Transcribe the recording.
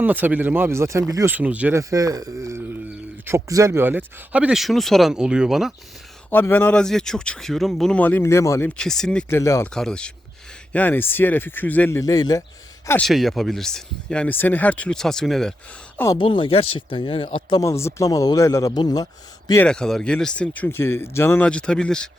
Anlatabilirim abi? Zaten biliyorsunuz CRF çok güzel bir alet. Ha bir de şunu soran oluyor bana. Abi ben araziye çok çıkıyorum. Bunu mu alayım, L mi alayım? Kesinlikle L al kardeşim. Yani CRF 250 L ile her şeyi yapabilirsin. Yani seni her türlü tatmin eder. Ama bununla gerçekten yani atlamalı zıplamalı olaylara bununla bir yere kadar gelirsin. Çünkü canını acıtabilir.